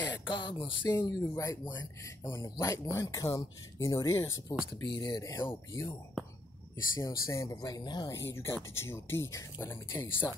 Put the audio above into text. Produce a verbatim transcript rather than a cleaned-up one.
God gonna send you the right one. And when the right one come, you know, they're supposed to be there to help you. You see what I'm saying? But right now, here you got the G O D. But let me tell you something.